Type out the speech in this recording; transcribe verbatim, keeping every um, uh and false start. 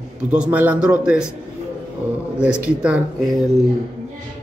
Pues dos malandrotes uh, les quitan el,